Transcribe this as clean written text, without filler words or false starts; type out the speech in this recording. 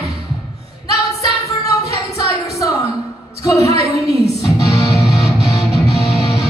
Now it's time for an old Heavy Tiger song. It's called High Knees.